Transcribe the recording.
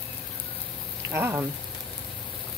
Um.